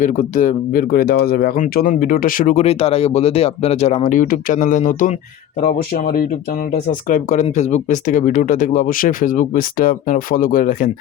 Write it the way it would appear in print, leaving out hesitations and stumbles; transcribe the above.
বের করে দেওয়া যাবে। এখন চলুন ভিডিওটা শুরু করি। তার আগে বলে দিই, আপনারা যারা আমার ইউটিউব চ্যানেলে নতুন তারা অবশ্যই আমার ইউটিউব চ্যানেলটা সাবস্ক্রাইব করেন। ফেসবুক পেজ থেকে ভিডিওটা দেখলে অবশ্যই ফেসবুক পেজটা আপনারা ফলো করে রাখেন।